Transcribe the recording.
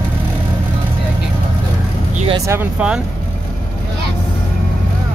Let's see, I can't go up there. You guys having fun? Yes.